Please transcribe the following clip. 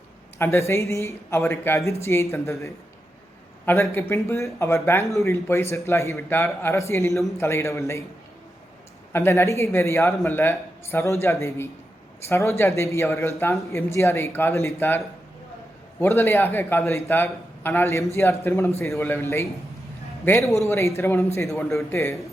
அந்த செய்தி அவருக்கு அதிர்ச்சியை தந்தது. அதற்கு பின்பு அவர் பெங்களூரில் போய் செட்டிலாகிவிட்டார். அரசியலிலும் தலையிடவில்லை. அந்த நடிகை வேறு யாருமல்ல, சரோஜா தேவி. சரோஜா தேவி அவர்கள்தான் எம்ஜிஆரை காதலித்தார். ஒருதலையாக காதலித்தார். ஆனால் எம்ஜிஆர் திருமணம் செய்து கொள்ளவில்லை. வேறு ஒருவரை திருமணம் செய்து கொண்டுவிட்டு.